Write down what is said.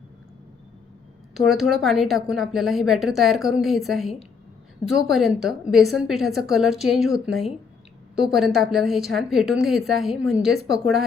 थोडं थोडं पाणी टाकून आपल्याला हे बॅटर तयार करून घ्यायचं आहे. जोपर्यंत बेसन पिठाचा कलर चेंज होत नाही तोपर्यंत आपल्याला हे छान फेटून घ्यायचं आहे, म्हणजेच पकोडा.